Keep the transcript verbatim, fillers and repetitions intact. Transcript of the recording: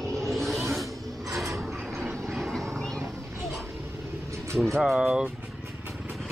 Ciao.